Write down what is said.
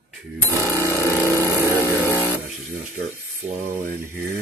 2, 3. There it goes. Now she's going to start flowing here.